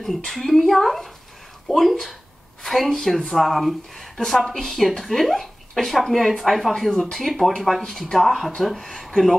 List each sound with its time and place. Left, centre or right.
0.3 s a woman's voice: centre